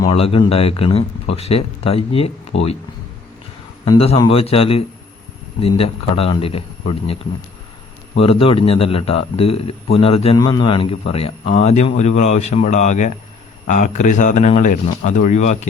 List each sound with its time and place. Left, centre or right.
0.0 s a man's voice: left
3.8 s a man's voice: left